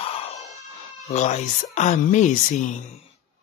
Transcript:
Guys, amazing.